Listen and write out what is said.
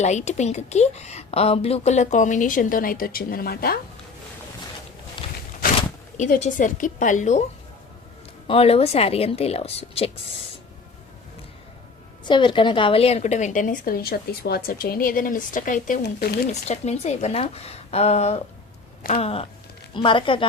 Light పింక్కి blue colour కాంబినేషన్తో అయితే వచ్చిందనమాట. ఇది వచ్చేసరికి పళ్ళు, ఆల్ ఓవర్ శారీ అంతా ఇలా వస్తుంది చెక్స్. సో ఎవరికైనా కావాలి అనుకుంటే వెంటనే స్క్రీన్ షాట్ తీసి వాట్సాప్ చేయండి. ఏదైనా మిస్టేక్ అయితే ఉంటుంది. మిస్టేక్ మీన్స్ ఏమైనా మరక.